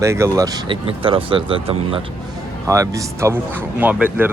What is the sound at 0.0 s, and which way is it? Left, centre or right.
Speech, centre.